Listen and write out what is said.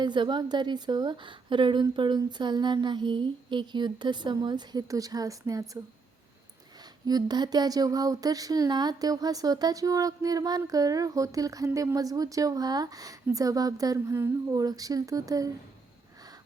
जबाबदारीचं. रडून पडून चालणार नाही, एक युद्ध समज हे तुझ्या असण्याचं. युद्धात या जेव्हा उतरशील ना, तेव्हा स्वतःची ओळख निर्माण कर. होतील खांदे मजबूत जेव्हा जबाबदार म्हणून ओळखशील तू तर.